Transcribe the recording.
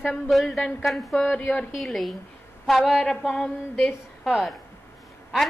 Assembled and confer your healing power upon this her.